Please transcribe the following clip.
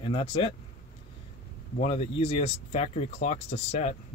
And that's it. One of the easiest factory clocks to set.